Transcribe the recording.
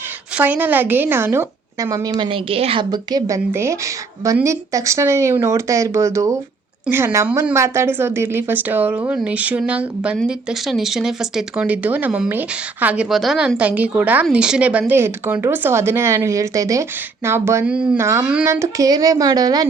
Final ಆಗಿ ನಾನು ನಮ್ಮ ಮಮ್ಮಿ ಮನೆಗೆ ಹಬ್ಬಕ್ಕೆ ಬಂದೆ. ಬಂದಿದ್ದ ತಕ್ಷಣ ನೀವು ನೋಡ್ತಾ ಇರ್ಬೋದು, ನಮ್ಮನ್ನು ಮಾತಾಡಿಸೋದಿರಲಿ, ಫಸ್ಟ್ ಅವರು ನಿಶುನ ಬಂದಿದ್ದ ತಕ್ಷಣ ನಿಶುನೇ ಫಸ್ಟ್ ಎತ್ಕೊಂಡಿದ್ದು ನಮ್ಮ ಮಮ್ಮಿ ಆಗಿರ್ಬೋದು, ನನ್ನ ತಂಗಿ ಕೂಡ ನಿಶುನೇ ಬಂದು ಎತ್ಕೊಂಡ್ರು. ಸೊ ಅದನ್ನೇ ನಾನು ಹೇಳ್ತಾಯಿದ್ದೆ, ನಾವು ಬಂದು ನಮ್ಮನ್ನಂತೂ ಕೇರೇ ಮಾಡೋಲ್ಲ.